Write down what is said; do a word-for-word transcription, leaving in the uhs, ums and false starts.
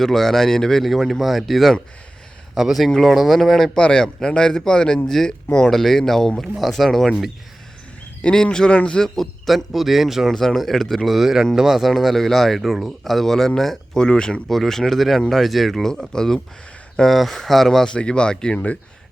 കാരണം അനിയന്റെ പേരിലേക്ക് വണ്ടി മാറ്റിയതാണ്. അപ്പോൾ സിംഗിൾ ഓണർ തന്നെ വേണമെങ്കിൽ പറയാം. രണ്ടായിരത്തി പതിനഞ്ച് മോഡല് നവംബർ മാസമാണ് വണ്ടി. ഇനി ഇൻഷുറൻസ് പുത്തൻ പുതിയ ഇൻഷുറൻസാണ് എടുത്തിട്ടുള്ളത്. രണ്ട് മാസമാണ് നിലവിലായിട്ടുള്ളൂ. അതുപോലെ തന്നെ പൊല്യൂഷൻ പൊല്യൂഷൻ എടുത്ത് രണ്ടാഴ്ച ആയിട്ടുള്ളൂ. അപ്പോൾ അതും ആറ് മാസത്തേക്ക് ബാക്കിയുണ്ട്.